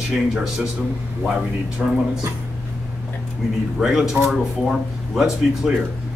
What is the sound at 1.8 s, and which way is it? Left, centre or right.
Speech, centre.